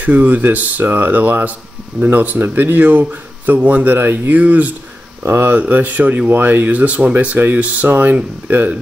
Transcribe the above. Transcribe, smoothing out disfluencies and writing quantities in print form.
To this, the notes in the video, the one that I used, I showed you why I used this one. Basically, I used sine.